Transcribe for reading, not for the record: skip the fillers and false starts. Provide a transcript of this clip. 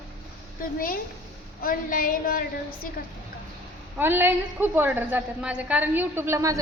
तुम्ही online order स्वीकारता का? ऑनलाईनच खूप ऑर्डर जातात माझ्या, कारण यूट्यूबला माझं.